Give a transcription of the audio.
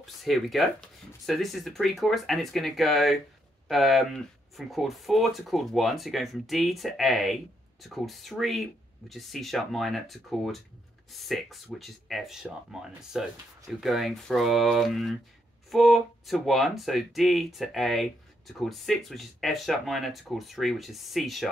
Here we go. So this is the pre-chorus, and it's going to go from chord 4 to chord 1. So you're going from D to A to chord 3, which is C sharp minor, to chord 6, which is F sharp minor. So you're going from 4 to 1, so D to A, to chord 6, which is F sharp minor, to chord 3, which is C sharp.